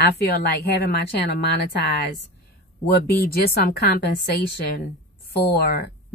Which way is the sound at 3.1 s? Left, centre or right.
Left.